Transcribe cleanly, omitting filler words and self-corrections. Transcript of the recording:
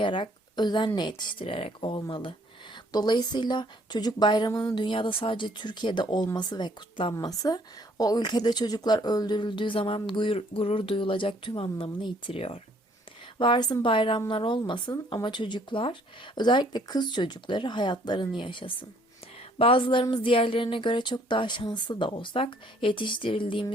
Özenle yetiştirerek olmalı. Dolayısıyla çocuk bayramının dünyada sadece Türkiye'de olması ve kutlanması, o ülkede çocuklar öldürüldüğü zaman gurur duyulacak tüm anlamını yitiriyor. Varsın bayramlar olmasın ama çocuklar, özellikle kız çocukları hayatlarını yaşasın. Bazılarımız diğerlerine göre çok daha şanslı da olsak yetiştirildiğimiz